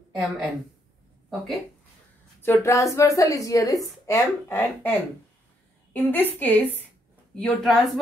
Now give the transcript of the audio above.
MN. Okay. So transversal is here is M and N. In this case, your transversal